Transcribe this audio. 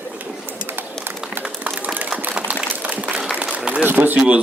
Спасибо.